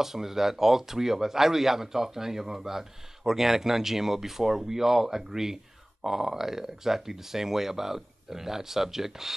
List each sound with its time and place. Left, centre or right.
0.0 s speech: centre